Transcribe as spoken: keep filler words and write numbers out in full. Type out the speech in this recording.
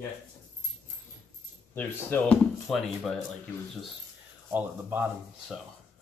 Yeah. There's still plenty, but like it was just all at the bottom, so.